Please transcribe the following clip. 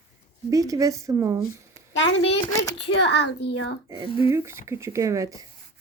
Big ve small. Yani büyük ve küçüğü al diyor. Büyük küçük, evet.